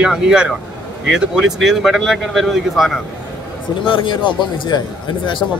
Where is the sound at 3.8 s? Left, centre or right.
Left.